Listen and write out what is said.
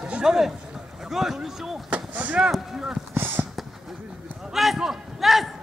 Jamais. À gauche. Solution. Pas bien. Laisse. Laisse.